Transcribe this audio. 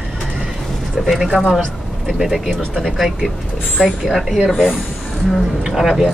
Sitten ei niin kamalasti meitä kiinnosta ne kaikki hirveän arabian.